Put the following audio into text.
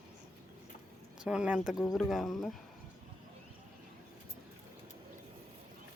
చూడండి ఎంత గుబురుగా ఉందో.